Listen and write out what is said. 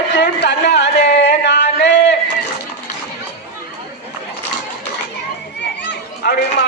தன்னானே நானே. அப்படி.